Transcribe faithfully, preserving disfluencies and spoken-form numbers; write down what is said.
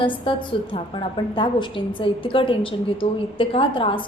नसतात सुद्धा, पण आपण त्या गोष्टींचं इतकं टेन्शन घेतो, इतका त्रास.